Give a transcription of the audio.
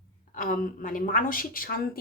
মানে মানসিক শান্তি।